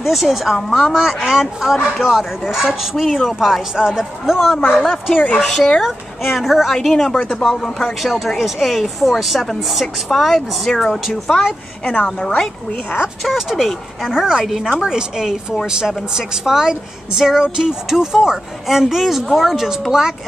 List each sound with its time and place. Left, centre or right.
0.0 s speech: centre
0.9 s a woman's voice: centre
5.4 s speech: centre
7.2 s speech: centre
7.5 s speech: centre
11.8 s a woman's voice: left
13.2 s a woman's voice: centre